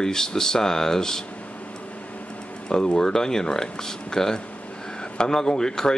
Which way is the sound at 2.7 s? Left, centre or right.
Centre.